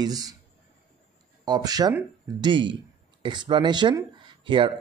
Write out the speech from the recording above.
Is option D. Explanation: here.